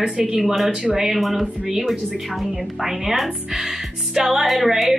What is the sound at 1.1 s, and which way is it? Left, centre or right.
Speech, centre.